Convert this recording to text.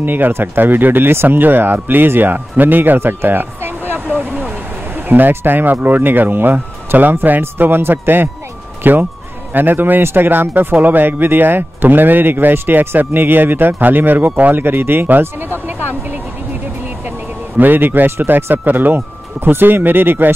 नहीं कर सकता वीडियो डिलीट, समझो यार प्लीज यार, मैं नहीं कर सकता यार। नेक्स्ट टाइम कोई अपलोड नहीं होनी चाहिए, ठीक है? Next time upload नहीं करूंगा। चलो हम फ्रेंड्स तो बन सकते हैं। नहीं। क्यों? मैंने तुम्हें इंस्टाग्राम पे फॉलो बैक भी दिया है, तुमने मेरी रिक्वेस्ट ही एक्सेप्ट नहीं की अभी तक। खाली मेरे को कॉल करी थी बस। मैंने तो अपने काम के लिए की थी, वीडियो डिलीट करने के लिए। मेरी रिक्वेस्ट तो एक्सेप्ट कर लो खुशी, मेरी रिक्वेस्ट।